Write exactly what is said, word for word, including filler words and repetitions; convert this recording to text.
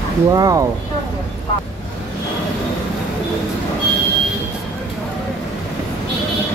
Wow.